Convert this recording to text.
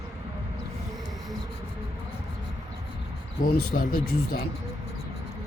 Bonuslarda cüzdan.